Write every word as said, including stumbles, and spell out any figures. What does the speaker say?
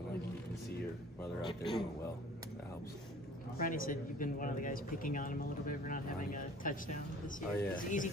Like you can see your brother out there doing well. That helps. Ronnie said you've been one of the guys picking on him a little bit for not having a touchdown this year. Oh, yeah. It's easy.